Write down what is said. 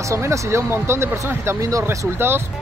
Más o menos, y ya un montón de personas que están viendo resultados.